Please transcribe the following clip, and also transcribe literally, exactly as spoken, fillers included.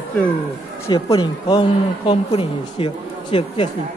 子，色不异空，空不异色，色即是。